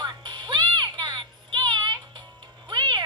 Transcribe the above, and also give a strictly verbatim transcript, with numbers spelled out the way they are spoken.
We're not scared. We're